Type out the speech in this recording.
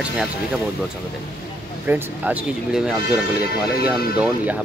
में आप सभी का बहुत बहुत स्वागत है। फ्रेंड्स, आज की वीडियो में आप जो रंगोली देखने वाले हैं, ये हम दौंड यहाँ।